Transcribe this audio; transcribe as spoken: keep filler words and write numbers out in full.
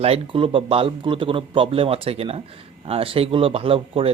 লাইটগুলো বা বাল্বগুলোতে কোনো প্রবলেম আছে কিনা, সেইগুলো ভালো করে।